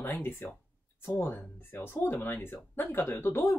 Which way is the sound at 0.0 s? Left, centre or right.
Left.